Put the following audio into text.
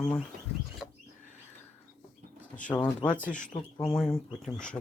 Спочатку 20 штук помиємо, потім ще.